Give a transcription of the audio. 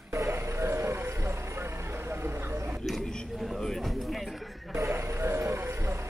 13.